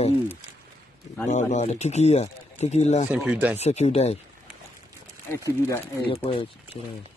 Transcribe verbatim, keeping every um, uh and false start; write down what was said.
ဘာဘာထီကီယာထီကီလာ စင်ဖြူတိုင်း စဖြူတိုင်း အဲ့စီပြတိုင်း ရက်ကွက်ဖြစ်တယ်။